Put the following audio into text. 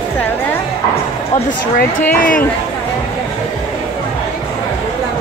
Oh, this red thing.